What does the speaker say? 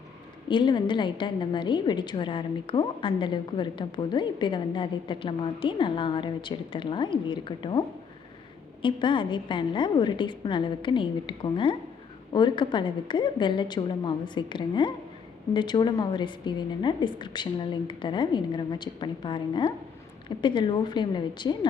எள்ளு வந்து லைட்டாக இந்த மாதிரி வெடித்து வர ஆரம்பிக்கும். அந்தளவுக்கு வறுத்தா போதும். இப்போ இதை வந்து அதே தட்டில் மாற்றி நல்லா ஆற வச்சு எடுத்துடலாம். இது இருக்கட்டும். இப்போ அதே பேனில் 1 டீஸ்பூன் அளவுக்கு நெய் விட்டுக்கோங்க. 1 கப் அளவுக்கு வெள்ளை சோள மாவு சேர்க்குறேங்க. இந்த சோள மாவு ரெசிபி வேணும்னா டிஸ்கிரிப்ஷனில் லிங்க் தரேன், வேணுங்கிறவங்க செக் பண்ணி பாருங்கள். இப்போ இதை லோ ஃப்ளேமில் வச்சு